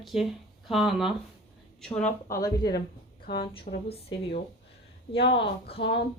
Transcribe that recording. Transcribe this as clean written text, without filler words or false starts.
Ki Kaan'a çorap alabilirim. Kaan çorabı seviyor. Ya Kaan.